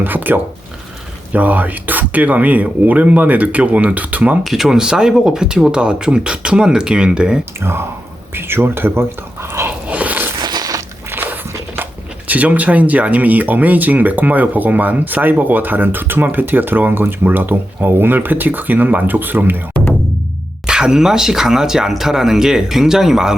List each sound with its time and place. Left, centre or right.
0.0 s speech: right
1.3 s speech: right
4.4 s speech: centre; by 7.4 s right
8.4 s speech: right
9.6 s a sound: right
11.1 s biting: right
12.3 s speech: right
20.7 s speech: centre